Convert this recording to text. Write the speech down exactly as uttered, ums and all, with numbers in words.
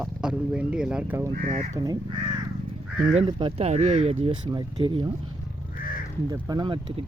அருள் வேண்டி எல்லாருக்காகவும் பிரார்த்தனை. இங்கேருந்து பார்த்தா அரிய ஐயா ஜீவசமாதி தெரியும். இந்த பனைமரத்துக்கிட்ட.